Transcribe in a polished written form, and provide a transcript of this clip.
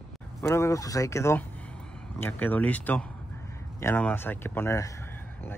Bueno, amigos, pues ahí quedó. Ya quedó listo. Ya nada más hay que poner la